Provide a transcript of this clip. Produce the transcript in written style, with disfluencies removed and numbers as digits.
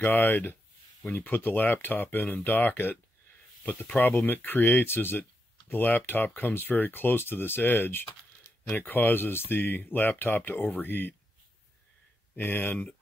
Guide when you put the laptop in and dock it, but the problem it creates is that the laptop comes very close to this edge and it causes the laptop to overheat. And